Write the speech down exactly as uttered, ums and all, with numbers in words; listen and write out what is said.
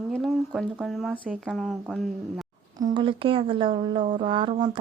நீங்களும் கொஞ்சம் கொஞ்சமாக சேர்க்கணும். கொஞ்சம் உங்களுக்கே அதில் உள்ள ஒரு ஆர்வம்.